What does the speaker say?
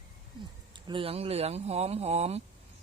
เหลืองเหลืองหอมหอม